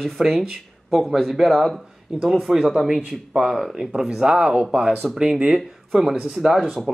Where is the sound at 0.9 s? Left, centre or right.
Centre.